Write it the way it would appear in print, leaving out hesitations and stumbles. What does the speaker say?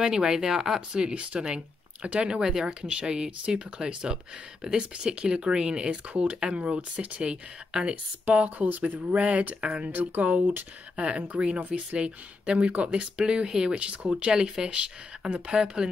Anyway, they are absolutely stunning. I don't know whether I can show you super close up, but this particular green is called Emerald City, and it sparkles with red and gold and green, obviously. Then we've got this blue here, which is called Jellyfish, and the purple in